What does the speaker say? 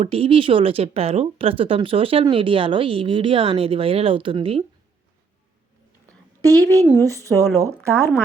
TV షోలో చెప్పారు. ప్రస్తుతం సోషల్ మీడియాలో ఈ వీడియో అనేది వైరల్ అవుతుంది. టీవీ న్యూస్ షోలో తార్.